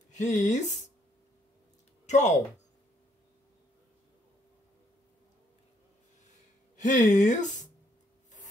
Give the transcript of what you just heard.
He is tall. He is.